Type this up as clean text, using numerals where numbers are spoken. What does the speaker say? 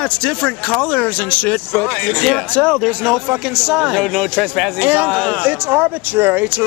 It's different colors and shit, but you can't tell. There's no fucking sign. No trespassing signs. And it's arbitrary to